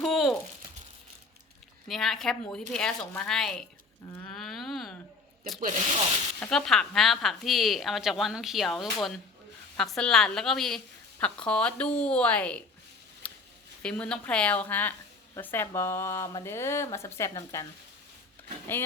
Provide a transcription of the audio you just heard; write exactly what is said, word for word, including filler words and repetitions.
ผู้ นี่ฮะ แคบหมูที่พี่แอร์ส่งมาให้ อืม จะเปิดอันนี้ออก แล้วก็ผักฮะ ผักที่เอามาจากวังน้ำเขียวทุกคน ผักสลัดแล้วก็มีผักคอสด้วย ฝีมือน้องแพรวฮะรสแซ่บบอมาเด้อมาแซ่บๆนำกัน